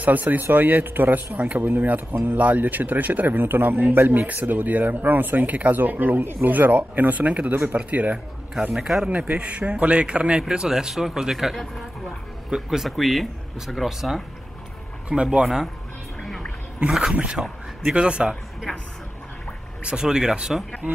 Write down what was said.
Salsa di soia e tutto il resto anche avevo indovinato con l'aglio eccetera eccetera. È venuto un bel mix, devo dire. Però non so in che caso lo userò e non so neanche da dove partire. Carne, carne, pesce. Quale carne hai preso adesso? Questa qui? Questa grossa? Com'è buona? No. Ma come no? Di cosa sa? Grasso. Sa solo di grasso?